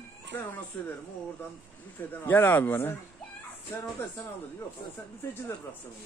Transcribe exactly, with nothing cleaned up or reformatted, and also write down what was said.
Ben ona söylerim. O oradan büfeden alır. Gel abi bana. Sen, sen oradaysan alır. Yoksa sen büfeci de bıraksan olur.